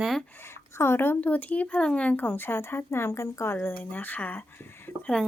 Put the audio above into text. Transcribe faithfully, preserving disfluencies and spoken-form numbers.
นะ ขอเริ่มดูที่พลังงานของชาวธาตุน้ำกันก่อนเลยนะคะ พลัง